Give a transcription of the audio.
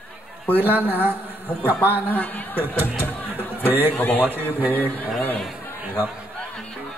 ปืนลั่นนะฮะผมกลับบ้านนะฮะ เพลงเขาบอกว่าชื่อเพลง นะครับ